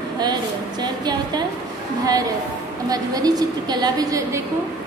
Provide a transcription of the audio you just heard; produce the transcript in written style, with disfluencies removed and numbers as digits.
घर। चर क्या होता है? घर। मधुबनी चित्रकला भी देखो।